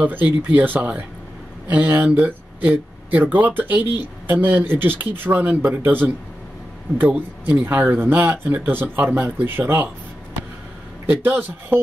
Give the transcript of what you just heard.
80 PSI, and it'll go up to 80 and then it just keeps running, but it doesn't go any higher than that, and it doesn't automatically shut off. It does hold.